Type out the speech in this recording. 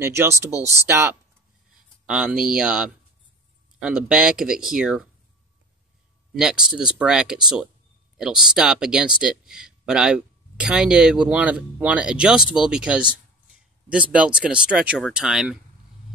Adjustable stop on the back of it here next to this bracket, so it'll stop against it. But I kind of would want it adjustable because this belt's going to stretch over time.